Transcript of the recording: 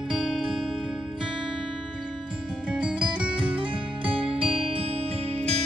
(no speech)